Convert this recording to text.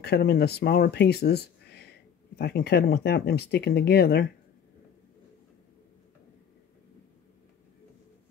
Cut them into smaller pieces if I can cut them without them sticking together.